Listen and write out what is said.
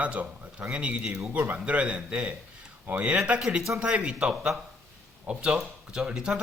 하죠. 당연히 이제 이걸 만들어야 되는데 얘는 딱히 return 타입이 있다, 없다? 없죠. 그죠? return.